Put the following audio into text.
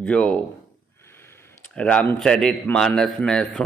जो रामचरितमानस में।